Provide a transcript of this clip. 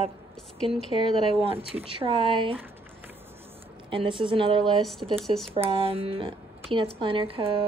Skincare that I want to try. And this is another list. This is from Peanuts Planner Co.